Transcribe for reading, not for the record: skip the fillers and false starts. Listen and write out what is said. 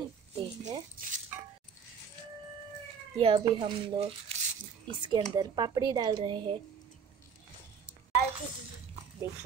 हैं। ये अभी हम लोग इसके अंदर पापड़ी डाल रहे हैं। देखिए।